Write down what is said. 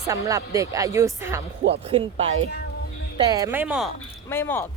สำหรับเด็กอายุ 3 ขวบขึ้นไป แต่ไม่เหมาะ